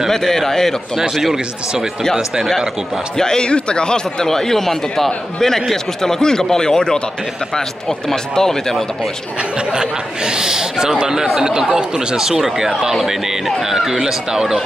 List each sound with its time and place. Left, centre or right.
0.1 s speech: centre
3.2 s speech: centre
8.1 s speech: centre
9.7 s speech: centre